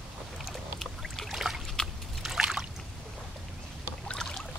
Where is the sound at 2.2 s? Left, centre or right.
Centre.